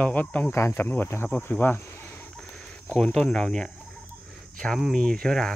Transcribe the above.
เราก็ต้องการสำรวจนะครับ ก็คือว่า โคนต้นเราเนี่ย ช้ำมีเชื้อรา